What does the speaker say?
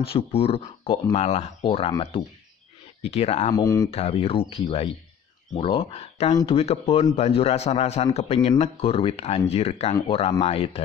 Subur kok malah ora metu. Iki ra amung gawe rugi wae. Mula kang duwe kebon banjur rasan-rasan kepengin negur wit anjir kang ora mae.